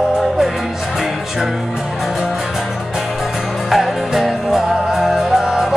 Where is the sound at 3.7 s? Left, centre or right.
Centre.